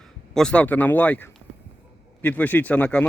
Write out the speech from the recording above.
Поставте нам лайк, підпишіться на канал.